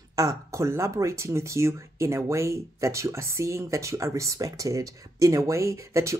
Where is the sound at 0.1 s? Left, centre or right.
Right.